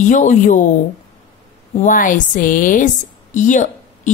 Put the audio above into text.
Yo-yo. Y says Y.